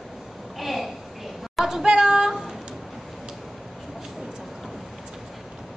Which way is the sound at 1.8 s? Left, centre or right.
Centre.